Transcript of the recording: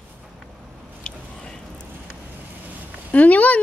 Only one.